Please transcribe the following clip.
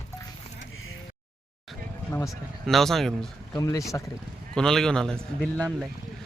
नमस्कार. नाव सांगा तुमचं. कमलेश साखरे. कोणाला घेऊन आलाय? बिल आणलाय.